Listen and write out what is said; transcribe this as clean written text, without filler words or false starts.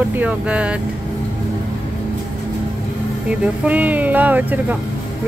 Yoghurt இது ஃபுல்லாக வச்சுருக்கான்.